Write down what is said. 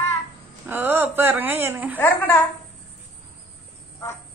ഓ, ഇപ്പൊ ഇറങ്ങാ ഞാന്. ഇറങ്ങടാ.